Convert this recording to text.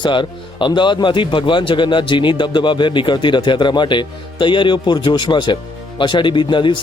અમદાવાદમાંથી ભગવાન જગન્નાથજીની દબદબાભેર નીકળતી રથયાત્રા માટે તૈયારીઓ પૂરજોશમાં છે. અષાઢી બીજના દિવસે.